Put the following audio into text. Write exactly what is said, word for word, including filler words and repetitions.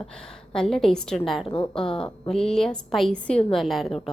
നല്ല ടേസ്റ്റ് ഉണ്ടായിരുന്നു. വലിയ സ്പൈസി ഒന്നും അല്ലായിരുന്നു കേട്ടോ.